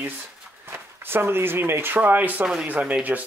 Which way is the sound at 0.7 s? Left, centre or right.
Right.